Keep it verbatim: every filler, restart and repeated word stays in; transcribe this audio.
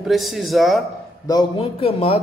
Precisar de alguma camada.